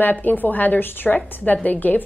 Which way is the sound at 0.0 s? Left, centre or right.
Left.